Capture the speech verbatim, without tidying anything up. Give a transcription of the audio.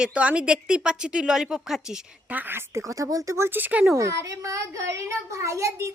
তো আমি দেখতেই পাচ্ছি তুই ললিপপ খাচ্ছিস, তা আস্তে কথা বলতে বলছিস কেন? আরে মা, ঘরে না ভাইয়া।